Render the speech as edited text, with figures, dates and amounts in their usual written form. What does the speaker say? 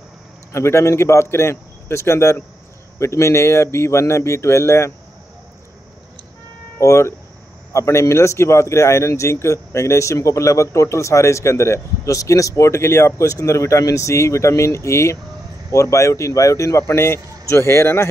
Vitamin की बात करें तो इसके अंदर विटामिन ए है, B1 है, B12 है। और अपने मिनरल्स की बात करें, iron, zinc, magnesium, copper, लगभग टोटल सारे इसके अंदर है। जो स्किन सपोर्ट के लिए आपको इसके अंदर vitamin C, vitamin E और बायोटिन। बायोटिन अपने जो हेयर है ना,